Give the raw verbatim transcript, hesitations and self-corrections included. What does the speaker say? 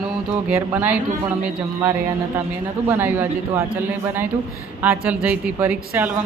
તો ઘેર બનાવ્યું હતું, પણ અમે જમવા રહ્યા નહોતા. મેં નહોતું બનાવ્યું આજે, તો આંચલને બનાવ્યું હતું. આંચલ જઈતી પરીક્ષા આલવા.